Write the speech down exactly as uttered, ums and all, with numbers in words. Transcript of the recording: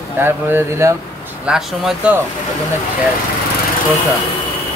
তারপরে দিলাম লাস্ট সময় তো, ওই জন্য শসা।